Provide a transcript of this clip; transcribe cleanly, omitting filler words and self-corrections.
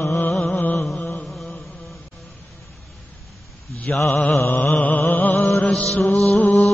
या रसूल।